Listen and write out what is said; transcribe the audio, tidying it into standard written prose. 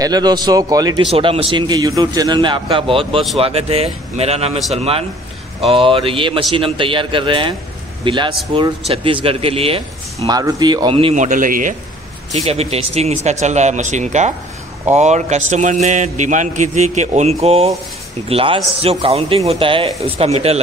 Hello दोस्तों, quality soda machine के YouTube channel में आपका बहुत बहुत स्वागत है। मेरा नाम है सलमान और ये मशीन हम तैयार कर रहे हैं बिलासपुर छत्तीसगढ़ के लिए। मारुति ओमनी मॉडल है ये, ठीक है। अभी टेस्टिंग इसका चल रहा है मशीन का और कस्टमर ने डिमांड की थी कि उनको ग्लास जो काउंटिंग होता है उसका मीटर।